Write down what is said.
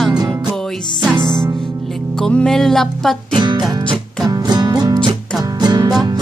Y ¡zas! Le come la patita, chica pumbu, chica pumba.